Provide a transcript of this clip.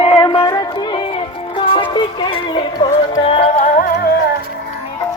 మరచి కాటికెళ్ళిపోతావా?